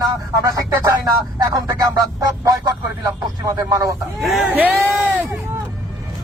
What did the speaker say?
না, আমরা শিখতে চাই না। এখন থেকে আমরা বয়কট করে দিলাম পশ্চিমাদের মানবতা।